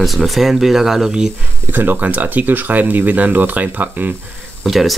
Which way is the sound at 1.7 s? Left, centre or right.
Right.